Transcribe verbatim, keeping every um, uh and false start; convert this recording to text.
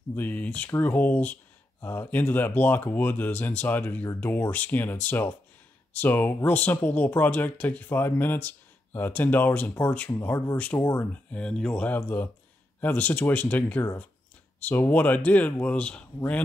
the screw holes uh, into that block of wood that is inside of your door skin itself. So real simple little project, take you five minutes, uh, ten dollars in parts from the hardware store, and, and you'll have the, have the situation taken care of. So what I did was ran